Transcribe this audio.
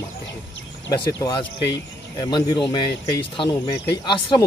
आते हैं। वैसे तो आज कई मंदिरों में, कई स्थानों में, कई आश्रमों।